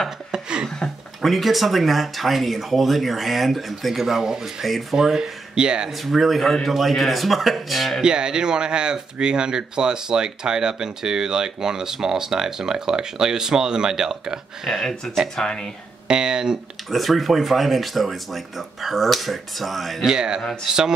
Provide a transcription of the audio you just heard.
When you get something that tiny and hold it in your hand and think about what was paid for it, it's really hard to like it as much. Yeah, I didn't want to have 300 plus like tied up into like one of the smallest knives in my collection. Like it was smaller than my Delica. Yeah, it's tiny. And the 3.5 inch though is like the perfect size. Yeah, someone.